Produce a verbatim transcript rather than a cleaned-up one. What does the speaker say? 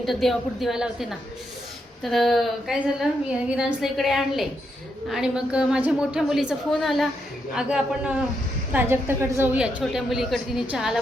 देवापुढे दिवा लावते ना. तर अं, काय झालं, मी विरांशला इकडे आणले आणि मग अं, माझ्या मोठ्या मुलीचा फोन आला, अगं आपण अं, प्राजक्ताकडे जाऊया, छोट्या मुलीकडे तिने चहाला.